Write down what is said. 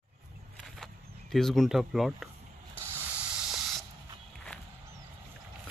30 guntha plot.